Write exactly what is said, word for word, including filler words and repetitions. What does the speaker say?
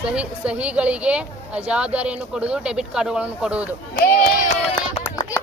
ಸಹಿ ಸಹಿಗಳಿಗೆ ಜವಾಬ್ದಾರಿಯನ್ನು ಕೊಡುವುದು, ಡೆಬಿಟ್ ಕಾರ್ಡುಗಳನ್ನು ಕೊಡುವುದು.